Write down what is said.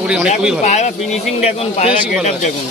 অনেক খুবই ভালো। পায়রা ফিনিশিং দেখুন, পায়রা গেটআপ দেখুন।